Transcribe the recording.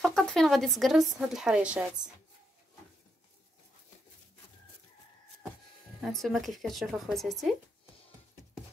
فقط فين غادي تقرص هاد الحريشات. هانتوما كيف كتشوفوا خواتاتي.